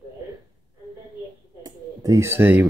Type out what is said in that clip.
DC.